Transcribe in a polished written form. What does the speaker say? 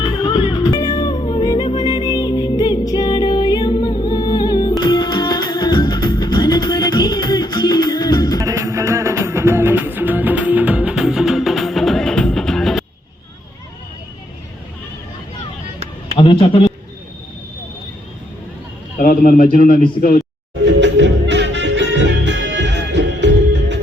వెలుగులని తెచ్చాడోయమ్మా, మన కొరకే వచ్చినాడు. అందరూ చప్పట్లు. తర్వాత మన మధ్యలో ఉన్న నిసిగా.